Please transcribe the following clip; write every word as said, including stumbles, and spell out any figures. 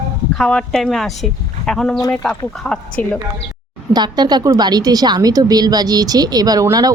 খাওয়ার টাইমে আসি। এখনও মনে হয় কাকু খাচ্ছিল। ডাক্তার কাকুর বাড়িতে এসে আমি তো বেল বাজিয়েছি, এবার ওনারা।